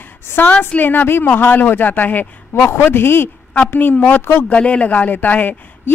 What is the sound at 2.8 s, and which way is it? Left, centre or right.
Speech, left.